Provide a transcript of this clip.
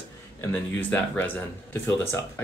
and then use that resin to fill this up.